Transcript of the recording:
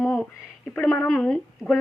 ఇప్పుడు మనం.